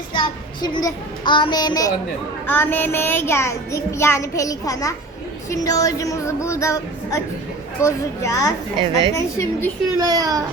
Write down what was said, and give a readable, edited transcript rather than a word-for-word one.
Arkadaşlar şimdi AMM'ye geldik. Yani Pelikan'a. Şimdi orucumuzu burada bozacağız. Evet. Bakın şimdi şuraya.